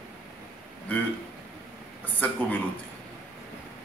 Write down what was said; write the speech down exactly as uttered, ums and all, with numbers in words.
de cette communauté.